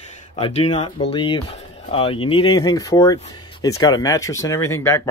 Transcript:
I do not believe you need anything for it. It's got a mattress and everything back.